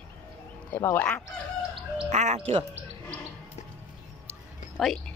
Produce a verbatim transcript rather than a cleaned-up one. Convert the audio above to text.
Thấy bầu ác. Ác ác chưa? Ấy.